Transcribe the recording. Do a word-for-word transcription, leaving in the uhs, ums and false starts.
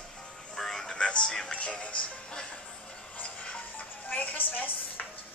Marooned in that sea of bikinis. Merry Christmas.